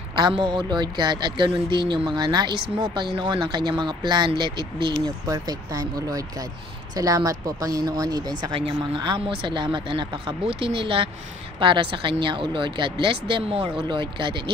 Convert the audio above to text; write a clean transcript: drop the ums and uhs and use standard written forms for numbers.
Amo, O Lord God, at ganun din yung mga nais mo, Panginoon, ang kanyang mga plan, let it be in your perfect time, O Lord God. Salamat po, Panginoon, even sa kanyang mga amo. Salamat na napakabuti nila para sa kanya, O Lord God. Bless them more, O Lord God. And